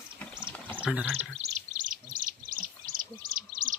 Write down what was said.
రండి రండి రండి.